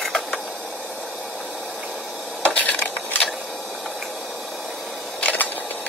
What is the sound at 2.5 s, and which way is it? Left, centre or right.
Wood, left.